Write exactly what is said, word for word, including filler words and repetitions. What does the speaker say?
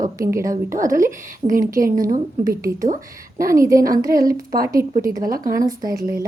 ಸೊಪ್ಪಿನ ಗಿಡ ಬಿಟ್ಟು ಅದರಲ್ಲಿ ಗಿಣಕೆ ಹಣ್ಣು ಬಿಟ್ಟಿತ್ತು. ನಾನು ಇದೇನು ಅಂದರೆ ಅಲ್ಲಿ ಪಾಟ್ ಇಟ್ಬಿಟ್ಟಿದ್ವಲ್ಲ, ಕಾಣಿಸ್ತಾ ಇರಲಿಲ್ಲ.